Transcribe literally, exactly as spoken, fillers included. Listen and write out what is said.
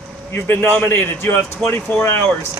You've been nominated. You have twenty-four hours.